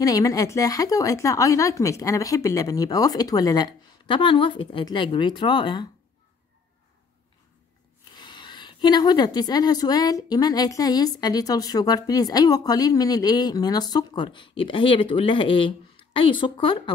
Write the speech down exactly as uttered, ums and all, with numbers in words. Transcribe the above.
هنا ايمان قالت لها حاجة وقالت لها I like milk، أنا بحب اللبن، يبقى وافقت ولا لا؟ طبعا وافقت، قالت لها great، رائع. هنا هدى بتسألها سؤال، إيمان قالت لها yes a little sugar please، أيوة قليل من الإيه؟ من السكر. يبقى هي بتقول لها إيه؟ أي سكر.